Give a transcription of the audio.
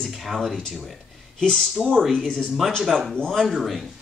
Physicality to it. His story is as much about wandering.